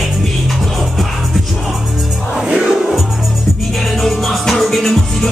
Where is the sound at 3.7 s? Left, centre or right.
Centre.